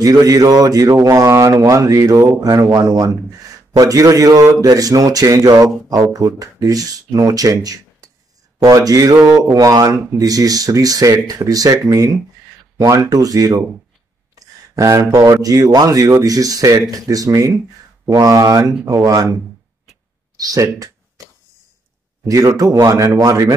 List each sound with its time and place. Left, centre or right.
0.0 s speech: right
0.9 s speech: right
20.3 s speech: right
22.2 s speech: right